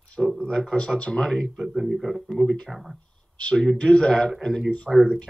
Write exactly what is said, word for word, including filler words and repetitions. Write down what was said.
So that costs lots of money, but then you've got a movie camera. So you do that, and then you fire the